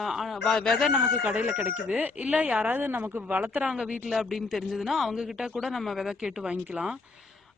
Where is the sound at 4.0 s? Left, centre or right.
Centre.